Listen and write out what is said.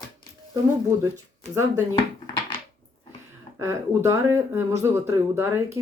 Тому будуть завдані удари, можливо, три удари, які.